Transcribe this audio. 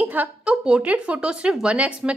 था, तो portrait photo सिर्फ 1x में।